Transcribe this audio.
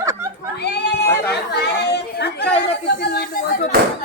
ఇంకా ఆయనకి ఇచ్చి నీళ్ళు పోసి.